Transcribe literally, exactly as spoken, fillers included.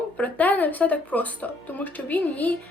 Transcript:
Проте не все так просто, тому що він її.